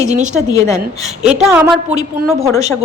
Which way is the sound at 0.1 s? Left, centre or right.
Right.